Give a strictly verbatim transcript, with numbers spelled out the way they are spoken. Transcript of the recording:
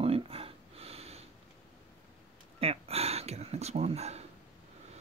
Yeah, get the next one.